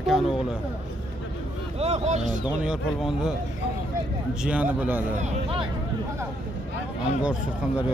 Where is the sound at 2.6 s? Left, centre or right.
Centre.